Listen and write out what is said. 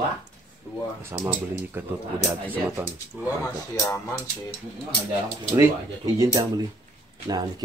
Dua. Bersama Beli Ketut Puja semeton. Dua masih aman sih. Beli, izin tiang, Beli. Nah, niki.